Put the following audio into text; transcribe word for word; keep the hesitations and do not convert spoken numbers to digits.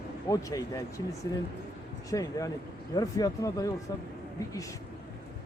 Okey'de, kimisinin şeyde, yani yarı fiyatına dahi olsa bir iş.